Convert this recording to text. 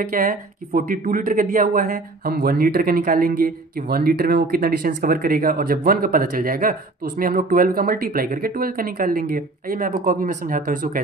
क्या है कि 42 लीटर का दिया हुआ है, हम 1 लीटर का निकालेंगे कि 1 लीटर में वो कितना डिस्टेंस कवर करेगा, और जब 1 का पता चल जाएगा तो उसमें हम लोग 12 का मल्टीप्लाई करके 12 का निकाल लेंगे। आइए मैं आपको कॉपी में समझाता हूँ इसको कैसे।